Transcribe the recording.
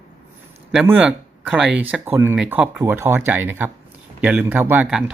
และเมื่อใครสักคนหนึ่งในครอบครัวท้อใจนะครับ อย่าลืมครับว่าการ